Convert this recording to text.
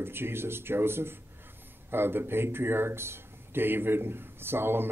Of Jesus, Joseph, the patriarchs, David, Solomon.